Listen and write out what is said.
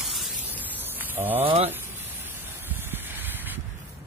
Đó.